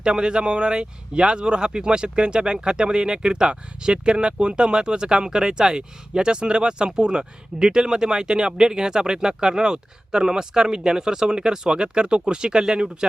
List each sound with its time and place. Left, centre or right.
0.0 s speech: right